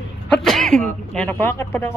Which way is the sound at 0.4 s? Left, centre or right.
Centre.